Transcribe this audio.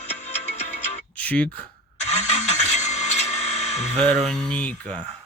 Чик. Вероніка.